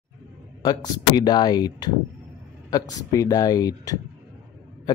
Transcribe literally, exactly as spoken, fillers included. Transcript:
Expedite, expedite.